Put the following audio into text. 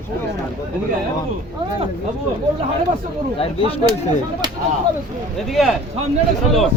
এদিকে।